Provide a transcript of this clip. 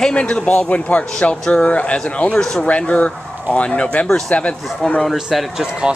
Came into the Baldwin Park shelter as an owner surrender on November 7th. His former owner said it just cost